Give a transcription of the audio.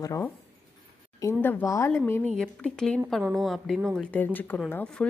இந்த வாழை மீன் எப்படி க்ளீன் பண்ணணும் அப்படின்னு உங்களுக்கு தெரிஞ்சுக்கணுன்னா ஃபுல்